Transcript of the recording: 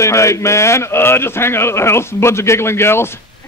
Night, man. Just hang out at the house, a bunch of giggling gals.